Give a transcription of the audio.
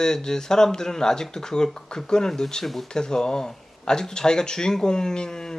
이제 사람들은 아직도 그 끈을 놓질 못해서 아직도 자기가 주인공인.